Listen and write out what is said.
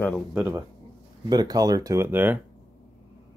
Got a bit of color to it there.